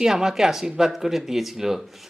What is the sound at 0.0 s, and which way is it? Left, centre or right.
Speech, centre.